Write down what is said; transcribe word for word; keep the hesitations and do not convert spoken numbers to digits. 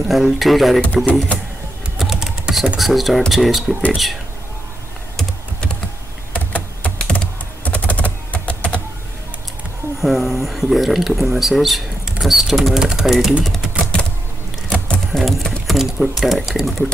I'll redirect to the success dot J S P page. Uh, here I'll give the message customer I D and input tag. Input.